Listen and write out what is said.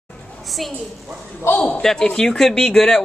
Singing. Oh! That if you could be good at